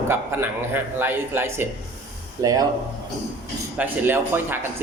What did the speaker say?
กับผนังนะฮะไล่เสร็จ แล้วค่อยทากัน